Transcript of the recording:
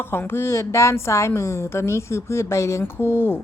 ของพืชด้านซ้ายมือตัวนี้คือพืชใบเลี้ยงคู่